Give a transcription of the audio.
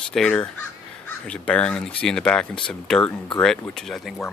Stator. There's a bearing, and you can see in the back and some dirt and grit, which is I think where